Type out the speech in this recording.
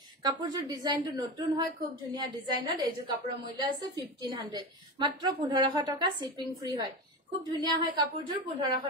কাপোৰযোৰ ডিজাইনটো নতুন হয়, খুব ধুনীয়া ডিজাইনত। এইযোৰ কাপোৰৰ মূল্য আছে 1500, মাত্ৰ 1500 টকা, শ্বিপিং ফ্ৰী হয়। খুব ধুনীয়া হয় কাপোৰযোৰ, 1500।